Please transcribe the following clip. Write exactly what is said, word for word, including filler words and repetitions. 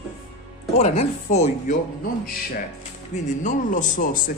Ora nel foglio non c'è, quindi non lo so se.